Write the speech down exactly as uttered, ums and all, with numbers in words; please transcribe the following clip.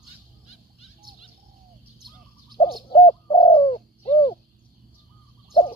(no speech)